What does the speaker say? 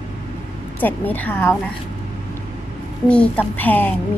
เจ็ดไม้เท้านะ มีกำแพงมี